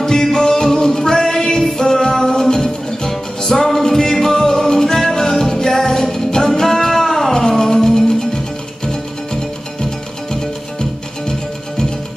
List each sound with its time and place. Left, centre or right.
0.0 s music: centre
6.6 s music: centre